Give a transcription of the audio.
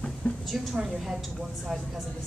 But you turn your head to one side because of the